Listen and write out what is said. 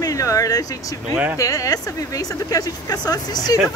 Melhor a gente ter essa vivência do que a gente ficar só assistindo.